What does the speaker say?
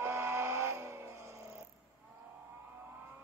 (no speech)